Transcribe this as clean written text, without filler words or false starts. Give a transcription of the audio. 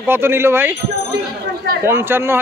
কত নিল ভাই? 55।